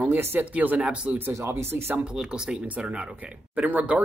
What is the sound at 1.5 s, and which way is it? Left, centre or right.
Speech, right.